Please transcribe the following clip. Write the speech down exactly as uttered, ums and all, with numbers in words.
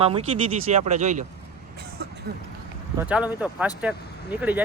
મૂકી દીધી છે આપણે, જોઈ લો. તો ચાલો મિત્રો, ફાસ્ટેગ નીકળી જાય.